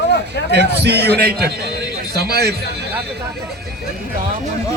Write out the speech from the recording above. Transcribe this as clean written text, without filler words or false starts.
FC United Sama.